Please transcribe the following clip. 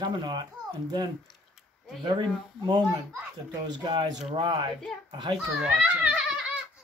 Chuckanut, and then the very moment that those guys arrived, a hiker walks in.